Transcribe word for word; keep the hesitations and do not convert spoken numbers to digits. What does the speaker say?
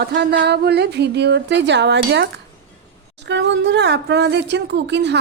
কথা না বলে ভিডিওতে যাওয়া যাক। নমস্কার বন্ধুরা, আপনারা দেখছেন কুকিং।